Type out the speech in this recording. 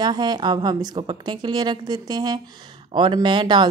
है। अब हम इसको पकने के लिए रख देते हैं और मैं डाल।